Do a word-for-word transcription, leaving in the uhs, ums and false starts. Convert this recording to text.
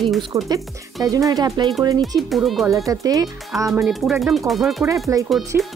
Use করতে, তাই জন্য এটা অ্যাপ্লাই করে নিচ্ছি পুরো গলাটাতে, মানে পুরো একদম কভার করে অ্যাপ্লাই করছি।